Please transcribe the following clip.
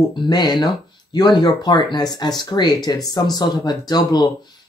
Men, you and your partners has created some sort of a double.